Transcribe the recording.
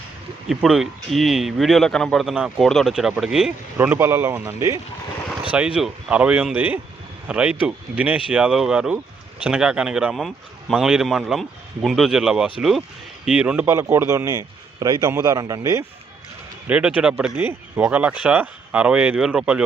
ఇప్పుడు ఈ వీడియోలో కనపడుతున్న కోడిదూడ వచ్చేటప్పటికి రెండు పళ్ళల్లో ఉందండి. సైజు 60 ఉంది. రైతు దినేష్ యాదవ్ గారు, చిన్నకాకాని గ్రామం, మంగళగిరి మండలం, గుంటూరు జిల్లా వాసులు. ఈ రెండు పళ్ళ కోడిదూడని రైతు అమ్ముతారంటండి. రేట్ వచ్చేటప్పటికి 1,65,000 రూపాయలు.